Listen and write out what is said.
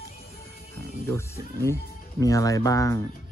ดูสิมีอะไรบ้าง